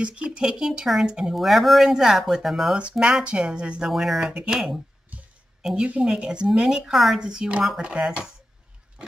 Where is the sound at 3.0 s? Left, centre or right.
Centre.